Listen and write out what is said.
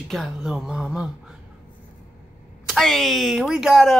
You got a little mama. Hey, we got a